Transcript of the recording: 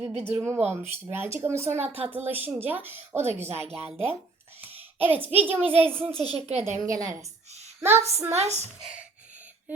Bir durumum olmuştu birazcık ama sonra tatlılaşınca o da güzel geldi. Evet, videomu izlediğiniz için teşekkür ederim. Gel Aras. Ne yapsınlar?